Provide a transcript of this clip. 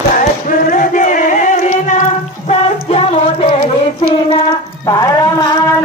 సద్గురు చేరిన సత్యము తెలిసిన పరమానంద.